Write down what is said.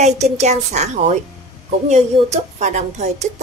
Trên trang xã hội cũng như YouTube và đồng thời TikTok.